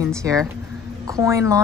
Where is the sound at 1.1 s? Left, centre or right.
Centre.